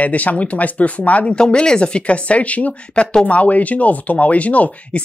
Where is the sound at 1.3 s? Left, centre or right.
Centre.